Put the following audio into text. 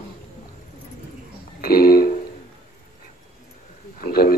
की आमच्या.